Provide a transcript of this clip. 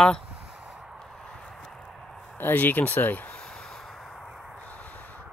As you can see.